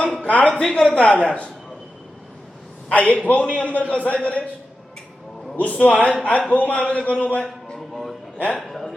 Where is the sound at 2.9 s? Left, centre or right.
Left.